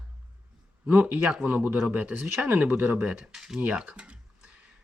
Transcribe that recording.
Ну і як воно буде робити? Звичайно, не буде робити. Ніяк.